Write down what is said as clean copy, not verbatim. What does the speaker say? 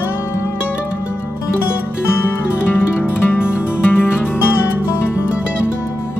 (no speech)